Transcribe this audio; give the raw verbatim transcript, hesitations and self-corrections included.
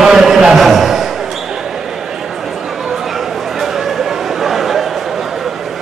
Plaza.